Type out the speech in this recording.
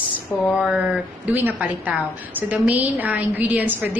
For doing a palitaw. So the main ingredients for